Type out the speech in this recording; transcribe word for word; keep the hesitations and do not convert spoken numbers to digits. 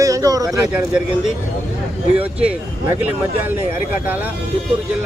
ధర్నా చేయడం జరిగింది. ఇవి వచ్చి నకిలీ మద్యాలని అరికట్టాలా. చిత్తూరు జిల్లా.